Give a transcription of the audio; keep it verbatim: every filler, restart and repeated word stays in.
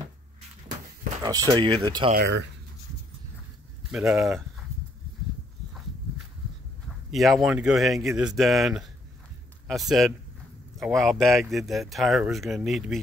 I'll show you the tire. But uh, yeah, I wanted to go ahead and get this done. I said a while back that that tire was gonna need to be